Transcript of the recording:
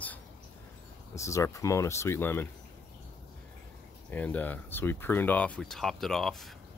This is our Pomona sweet lemon. And so we pruned off, we topped it off.